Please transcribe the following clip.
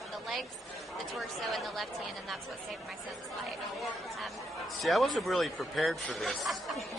The legs, the torso, and the left hand, and that's what saved my son's life. See, I wasn't really prepared for this.